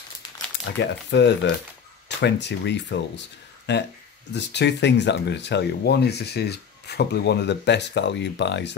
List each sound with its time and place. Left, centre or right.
0.7 s speech: left